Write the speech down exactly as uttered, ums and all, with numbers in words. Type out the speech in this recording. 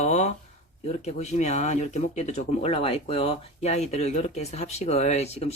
요렇게 보시면 요렇게 목대도 조금 올라와 있고요. 이 아이들을 요렇게 해서 합식을 지금.